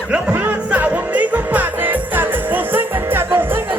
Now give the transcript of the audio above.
แล้วเพื่อนสาวคนนี้ก็ปากแดงจัดโบเซ่กันจัดโบเซ่กัน